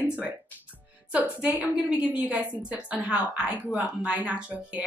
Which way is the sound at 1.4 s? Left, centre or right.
Right.